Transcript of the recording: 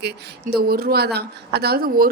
இந்த 1 ரூபா தான். அதாவது.